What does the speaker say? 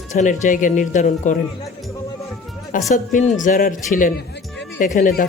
স্থানের জায়গা নির্ধারণ করেন। আসাদ বিন জারার ছিলেন এখানে।